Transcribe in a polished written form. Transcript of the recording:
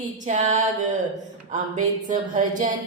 तिच्या ग आंबेच भजन.